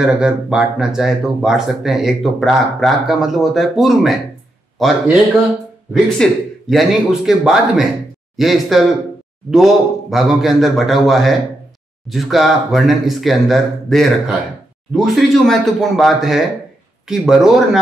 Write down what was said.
अगर बांटना चाहे तो बांट सकते हैं। एक तो प्राक, प्राक का मतलब होता है पूर्व में, और एक विकसित यानी उसके बाद में। ये स्थल दो भागों के अंदर बटा हुआ है जिसका वर्णन इसके अंदर दे रखा है। दूसरी जो महत्वपूर्ण बात है कि बरोर।